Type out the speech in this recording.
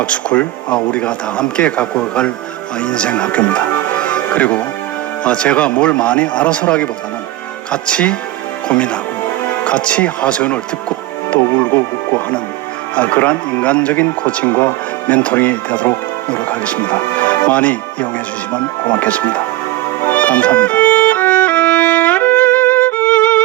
스쿨, 우리가 다 함께 갖고 갈 인생 학교입니다. 그리고 제가 뭘 많이 알아서라기보다는 같이 고민하고 같이 하소연을 듣고 또 울고 웃고 하는 그러한 인간적인 코칭과 멘토링이 되도록 노력하겠습니다. 많이 이용해 주시면 고맙겠습니다. 감사합니다.